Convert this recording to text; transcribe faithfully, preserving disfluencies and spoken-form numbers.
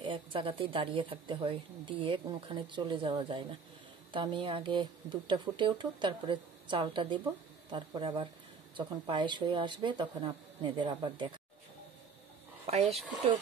এক জায়গাতেই দাঁড়িয়ে থাকতে হয়, দিয়ে কোনোখানে চলে যাওয়া যায় না। তো আমি আগে দুধটা ফুটে উঠুক, তারপরে চালটা দেব, তারপরে আবার যখন পায়েস হয়ে আসবে তখন আপনাদের আবার দেখা। পায়েস ফুটে।